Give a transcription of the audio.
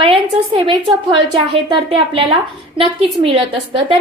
यांचं सेवेचं फळ जे आहे तर ते आपल्याला नक्कीच मिळत असतं. तर